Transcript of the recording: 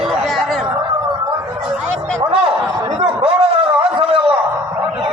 ಅಣ್ಣ, ಇದು ಗೌರವ ರಾಜ್ಯಸಭೆ ಅಲ್ಲ.